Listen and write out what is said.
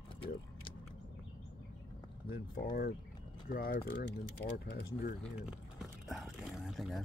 Yep. And then far driver, and then far passenger again. Oh, damn, I think I